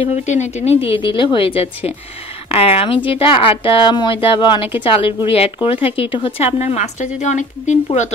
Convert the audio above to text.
এভাবে টেনে টেনে দিয়ে দিলে হয়ে যাচ্ছে। আর আমি যেটা আটা, ময়দা বা অনেকে চালের গুঁড়ি অ্যাড করে থাকি, এটা হচ্ছে আপনার মাছটা যদি অনেক দিন পুরাতন।